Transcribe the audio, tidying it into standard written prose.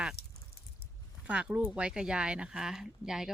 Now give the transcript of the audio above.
ฝากลูกไว้กับยายนะคะ ยายก็